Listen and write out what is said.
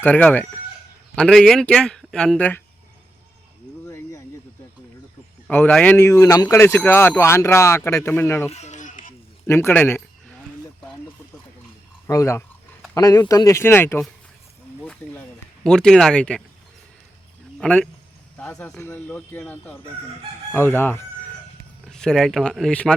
ಕರ್ಗವೆ ಅಂದರೆ ಏನಕ್ಕೆ ಅಂದರೆ? ಇರುವುದು ಹೆಂಗೆ ಹಂಗೆ ಜೊತೆ ಹಾಕೋದು, ಎರಡು ಕಪ್ಪು. ಹೌದಾ? ಏನು ನೀವು ನಮ್ಮ ಕಡೆ ಸಿಕ್ಕಾ ಅಥವಾ ಆಂಧ್ರ ಆ ಕಡೆ, ತಮಿಳ್ನಾಡು? ನಿಮ್ಮ ಕಡೆನೇ? ನಾನಿಲ್ಲೇ ಪಾಂಡವಪುರ ತಗೊಂಡಿದ್ದೆ. ಹೌದಾ ಅಣ್ಣ? ನೀವು ತಂದು ಎಷ್ಟು ದಿನ ಆಯಿತು? ಒಂದು 3 ತಿಂಗಳಾಗದೆ. 3 ತಿಂಗಳಾಗೈತೆ ಅಣ್ಣ. ತಾಸಾಸನದಲ್ಲಿ ಹೋಗಿ ಕೇಳೋಣ ಅಂತ ಅರ್ಧ ತಂದಿರ್ತೀನಿ. ಹೌದಾ? ಸರಿ ಆಯ್ತಣ್ಣ, ಇಷ್ಟು.